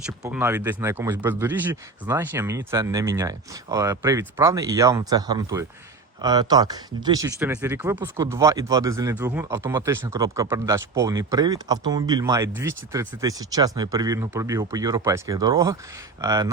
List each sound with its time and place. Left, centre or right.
0.0 s speech: centre